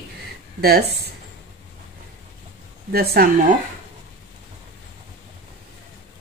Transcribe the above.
Thus the sum of